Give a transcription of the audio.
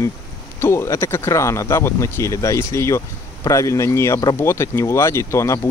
То это как рана, да, вот на теле, да, если ее правильно не обработать, не уладить, то она будет.